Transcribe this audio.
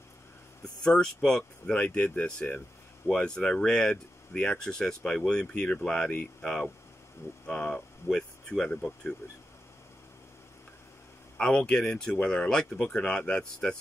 The first book that I did this in was that I read The Exorcist by William Peter Blatty with two other booktubers. I won't get into whether I like the book or not. That's